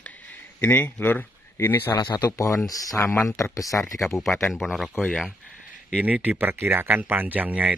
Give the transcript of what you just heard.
Ini lur, ini salah satu pohon saman terbesar di Kabupaten Ponorogo ya. Ini diperkirakan panjangnya.